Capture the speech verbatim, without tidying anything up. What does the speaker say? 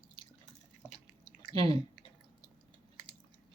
อืม